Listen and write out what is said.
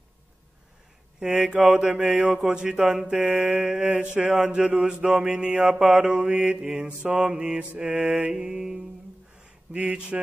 Haec autem eo cogitante, ecce angelus Domini apparuit in somnis ei, dicens: